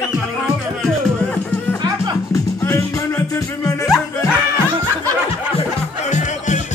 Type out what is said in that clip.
Ai, mana tembe, mana tembe.